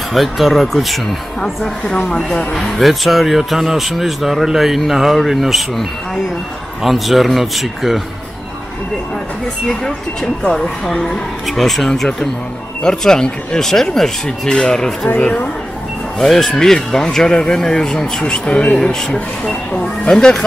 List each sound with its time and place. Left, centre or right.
0.1 s speech: centre
1.4 s speech: centre
9.7 s speech: centre
11.4 s speech: centre
16.2 s speech: centre